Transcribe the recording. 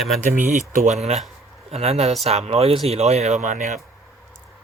แต่มันจะมีอีกตัวนึงนะ อันนั้นอาจจะ300หรือ400อะไรประมาณนี้ครับ